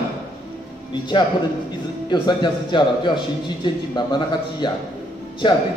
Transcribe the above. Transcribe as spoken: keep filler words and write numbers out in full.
你恰不能一直又三驾四驾了，就要循序渐进，慢慢的较激昂，恰。